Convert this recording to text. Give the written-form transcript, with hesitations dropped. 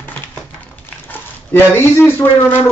Yeah, the easiest way to remember